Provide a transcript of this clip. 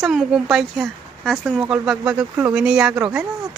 Mukum paikha. Aswk mokol bak bak khulugwi ni yagrok haino.